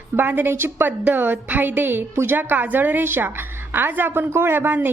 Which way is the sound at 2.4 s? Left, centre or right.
Right.